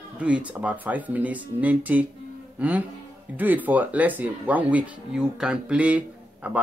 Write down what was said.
Do it about 5 minutes, 90. You do it for, let's say, 1 week. You can play about.